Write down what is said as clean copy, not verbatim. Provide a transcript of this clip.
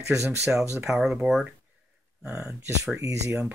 Themselves, the power of the board, just for easy unplugging.